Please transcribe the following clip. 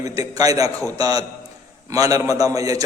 ते काय दाखवतात? मा नर्मदा मैयाच्या.